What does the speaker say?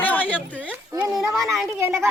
ఇక నిన్న నా ఇంటికి ఎండగా.